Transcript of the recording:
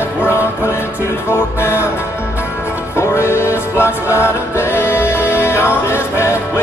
We're on coming to the fork now. Forest blocks light of day on this pathway.